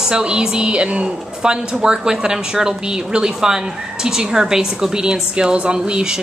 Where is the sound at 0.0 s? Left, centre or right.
Centre.